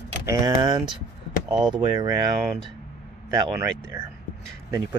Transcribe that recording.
And all the way around that one right there. Then you put